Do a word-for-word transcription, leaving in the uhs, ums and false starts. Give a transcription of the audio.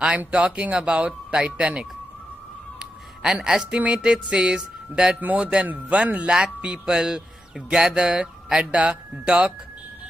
I'm talking about Titanic. An estimated says that more than one lakh people gather at the dock.